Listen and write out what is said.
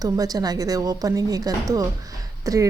ತುಂಬ ಚೆನ್ನಾಗಿದೆ. ಓಪನಿಂಗಿಗಂತೂ 3.